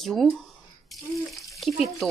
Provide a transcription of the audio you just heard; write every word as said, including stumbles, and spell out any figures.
Кипяток.